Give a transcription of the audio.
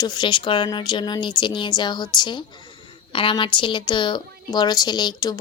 Fresh করানোর জন্য নিচে নিয়ে যাওয়া হচ্ছে। আর আমার ছেলে তো বড় ছেলে একটু।